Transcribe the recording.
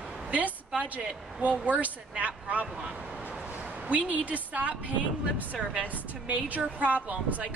This budget will worsen that problem. We need to stop paying lip service to major problems like